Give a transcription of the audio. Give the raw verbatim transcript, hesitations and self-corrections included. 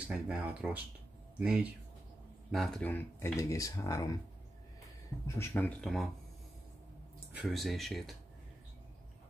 negyvenhat, rost négy, nátrium egy egész három. És most megmutatom a főzését.